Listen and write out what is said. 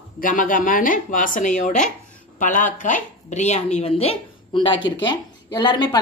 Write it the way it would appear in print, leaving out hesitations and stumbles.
கமகமான வாசனையோட பலாக்காய் பிரியாணி வந்து உண்டாக்கியிருக்கேன். எல்லாருமே.